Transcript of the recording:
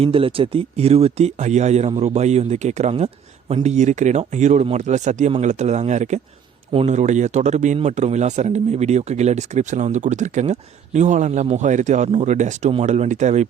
5,25,000 ரூபாய் வந்து கேட்குறாங்க. வண்டி இருக்கிற இடம் ஈரோடு மாவட்டத்தில் சத்தியமங்கலத்தில் தாங்க இருக்குது. ஓனருடைய தொடர்பு எண் மற்றும் விலாசம் ரெண்டுமே வீடியோக்கு கீழே டிஸ்கிரிப்ஷனில் வந்து கொடுத்துருக்காங்க. நியூ ஹாலண்டில் 3600-2 மாடல் வண்டி தேவை.